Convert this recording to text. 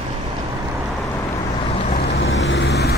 (no speech)